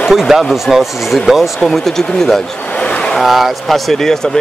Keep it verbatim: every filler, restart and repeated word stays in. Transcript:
Cuidar dos nossos idosos com muita dignidade. As parcerias também.